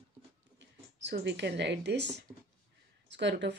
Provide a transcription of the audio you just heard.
So we can write this square root of